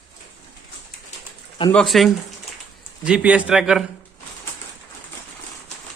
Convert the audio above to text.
Unboxing GPS tracker.